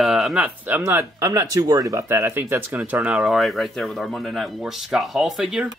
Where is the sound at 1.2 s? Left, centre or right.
Right.